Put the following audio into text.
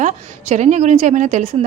శరణ్య గురించి ఏమైనా తెలిసిందా?